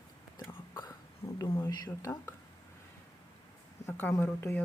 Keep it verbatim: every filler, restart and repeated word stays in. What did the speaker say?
Так, ну, думаю, що так. На камеру то я.